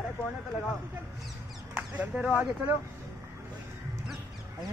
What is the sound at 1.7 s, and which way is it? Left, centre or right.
Speech, centre.